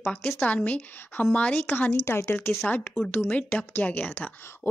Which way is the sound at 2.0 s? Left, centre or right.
Left.